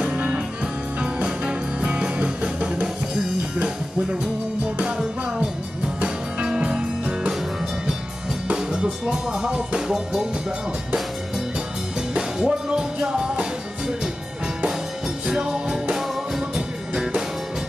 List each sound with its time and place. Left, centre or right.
0.0 s music: right
5.9 s music: centre
8.5 s music: centre
12.1 s music: centre
15.2 s music: centre